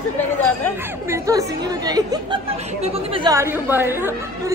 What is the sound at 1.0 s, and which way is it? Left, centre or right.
A woman's voice, centre.